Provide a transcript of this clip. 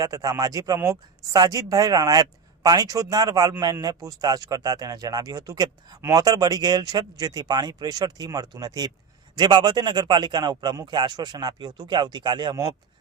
તથા માજી પ્રમુખ સાજિદભાઈ રાણાએ પાણી છોડનાર વાલ્વમેનને પૂછતાછ કરતા તેણે જણાવ્યું હતું કે મોટર બળી ગયેલ છે, જેથી પાણી પ્રેશરથી મળતું નથી. જે બાબતે નગરપાલિકાના ઉપપ્રમુખે આશ્વાસન આપ્યું હતું કે આવતીકાલે અમો